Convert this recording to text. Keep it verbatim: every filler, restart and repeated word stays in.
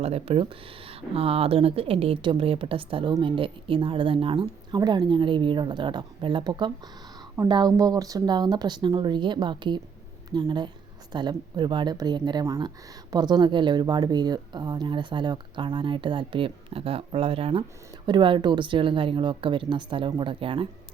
എപ്പോഴും. അത് കണക്ക് എന്റെ ഏറ്റവും പ്രിയപ്പെട്ട സ്ഥലവും എന്റെ ഈ നാട് തന്നെയാണ്. അവിടെയാണ് ഞങ്ങളുടെ ഈ വീടുള്ളത് കേട്ടോ. വെള്ളപ്പൊക്കം ഉണ്ടാകുമ്പോൾ കുറച്ചുണ്ടാകുന്ന പ്രശ്നങ്ങളൊഴികെ ബാക്കി ഞങ്ങളുടെ സ്ഥലം ഒരുപാട് പ്രിയങ്കരമാണ്. പുറത്തുനിന്നൊക്കെയല്ലേ ഒരുപാട് പേര് ഞങ്ങളുടെ സ്ഥലമൊക്കെ കാണാനായിട്ട് താല്പര്യം ഒക്കെ ഉള്ളവരാണ്. ഒരുപാട് ടൂറിസ്റ്റുകളും കാര്യങ്ങളുമൊക്കെ വരുന്ന സ്ഥലവും കൂടെയൊക്കെയാണ്.